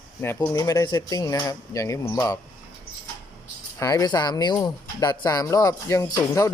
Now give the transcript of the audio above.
เนี่ยพวกนี้ไม่ได้ setting นะครับ อย่างที่ผมบอก หายไป 3 นิ้ว ดัด 3 รอบยังสูงเท่า